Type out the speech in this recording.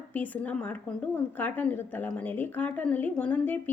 ಪೀಸನ್ನ ಮಾಡಿಕೊಂಡು ಒಂದು ಕಾಟನ್ ಇರುತ್ತಲ್ಲ ಮನೇಲಿ, ಕಾಟನಲ್ಲಿ ಒಂದೊಂದೇ.